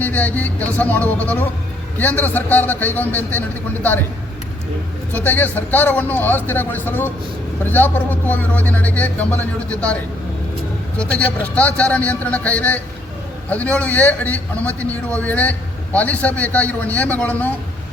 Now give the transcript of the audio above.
ಪ್ರತಿನಿಧಿಯಾಗಿ ಕೆಲಸ ಮಾಡುವ ಬದಲು ಕೇಂದ್ರ ಸರ್ಕಾರದ ಕೈಗೊಂಬೆಯಂತೆ ನಡೆದುಕೊಂಡಿದ್ದಾರೆ. ಜೊತೆಗೆ ಸರ್ಕಾರವನ್ನು ಅಸ್ಥಿರಗೊಳಿಸಲು ಪ್ರಜಾಪ್ರಭುತ್ವ ವಿರೋಧಿ ನಡೆಗೆ ಬೆಂಬಲ ನೀಡುತ್ತಿದ್ದಾರೆ. ಜೊತೆಗೆ ಭ್ರಷ್ಟಾಚಾರ ನಿಯಂತ್ರಣ ಕಾಯ್ದೆ 17A ಅಡಿ ಅನುಮತಿ ನೀಡುವ ವೇಳೆ ಪಾಲಿಸಬೇಕಾಗಿರುವ ನಿಯಮಗಳನ್ನು.